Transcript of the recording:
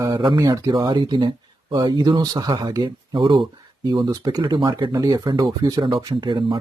Rummy ಆಡ್ತಿರೋ ಆ ರೀತಿನೇ ಇದೂ ಸಹ ಹಾಗೆ. ಅವರು ಈ ಒಂದು ಸ್ಪೆಕ್ಯುಲೇಟಿವ್ ಮಾರ್ಕೆಟ್ನಲ್ಲಿ F&O, future and option trade ಅನ್ನು.